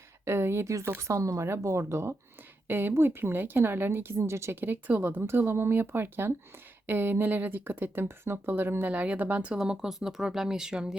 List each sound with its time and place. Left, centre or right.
0.3 s speech: right
2.6 s a woman's voice: right
4.6 s a woman's voice: right
5.4 s a woman's voice: right
8.0 s a woman's voice: right
8.9 s speech: right
9.6 s speech: centre